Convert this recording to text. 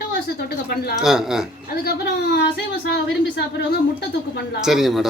முட்டைகோசு தொட்டுக்க பண்ணலாம். ஆ ஆ அதுக்கப்புறம் அசைவ விரும்பி சாப்பிட்றவங்க முட்டை தொக்கு பண்ணலாம். சரிங்க மேடம்.